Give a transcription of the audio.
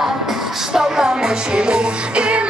Чтоб помочь ему. И